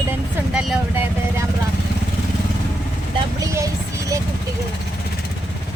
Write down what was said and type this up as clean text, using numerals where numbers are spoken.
Students ഉണ്ടല്ലോ ഇവിടെ പേരാമ്പ്ര WICയിലെ കുട്ടികൾ.